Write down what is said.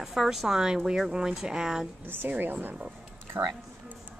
First line, we are going to add the serial number. Correct.